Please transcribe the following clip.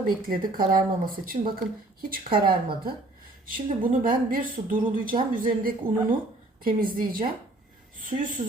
Bekledi kararmaması için. Bakın hiç kararmadı. Şimdi bunu ben bir su durulayacağım. Üzerindeki ununu temizleyeceğim. Suyu.